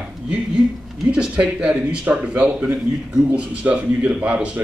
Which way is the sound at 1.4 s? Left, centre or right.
Centre.